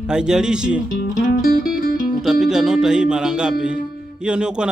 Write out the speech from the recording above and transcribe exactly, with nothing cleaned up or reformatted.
Haijalishi utapiga nota hii mara ngapi. Hiyo ndio kwa.